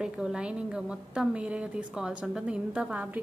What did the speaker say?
Lining మొత్తం మీరే తీసుకోవాల్సి ఉంటుంది. ఇంత ఫ్యాబ్రిక్.